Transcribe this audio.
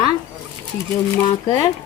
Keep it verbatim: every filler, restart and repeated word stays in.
ഷിജുമ്മാക്ക്.